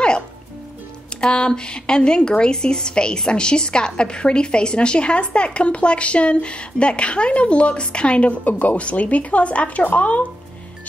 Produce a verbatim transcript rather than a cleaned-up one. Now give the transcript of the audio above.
Um, and then Gracie's face. I mean, she's got a pretty face. Now she has that complexion that kind of looks kind of ghostly because after all,